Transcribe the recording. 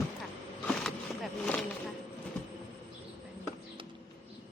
ค่ะ แบบนี้เลยนะคะ แบบนี้